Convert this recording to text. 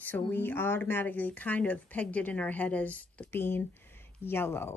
So we automatically kind of pegged it in our head as being yellow.